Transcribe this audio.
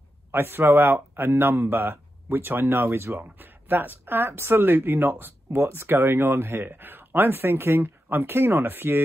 I throw out a number which I know is wrong. That's absolutely not what's going on here. I'm thinking I'm keen on a few.